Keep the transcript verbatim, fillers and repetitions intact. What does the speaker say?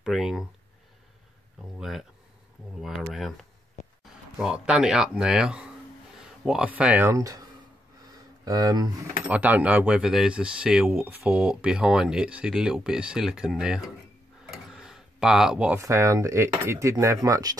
Spring, all that, all the way around. Right, I've done it up now. What I found, um, I don't know whether there's a seal for behind it. See the little bit of silicone there. But what I found, it, it didn't have much